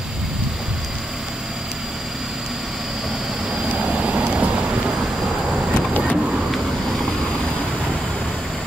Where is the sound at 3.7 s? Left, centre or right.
Right.